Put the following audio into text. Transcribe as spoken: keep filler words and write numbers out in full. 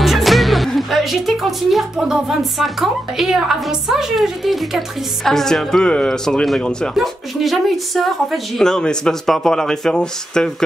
Je fume. Euh, j'étais cantinière pendant vingt-cinq ans et euh, avant ça, j'étais éducatrice. Vous étiez un peu euh, Sandrine la grande sœur. Non, je n'ai jamais eu de sœur. En fait, j'ai... Non, mais c'est pas par rapport à la référence.